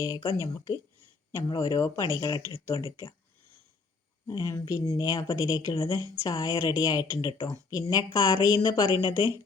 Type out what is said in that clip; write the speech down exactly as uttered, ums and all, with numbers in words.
വേഗം നമുക്ക് നമ്മൾ ഓരോ പണികളായിട്ട് എടുത്തുകൊണ്ടിരിക്കുക. പിന്നെ അപ്പോൾ ഇതിലേക്കുള്ളത് ചായ റെഡി ആയിട്ടുണ്ട് കേട്ടോ. പിന്നെ കറി എന്ന് പറയുന്നത്.